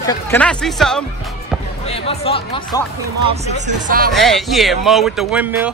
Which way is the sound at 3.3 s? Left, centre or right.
Right.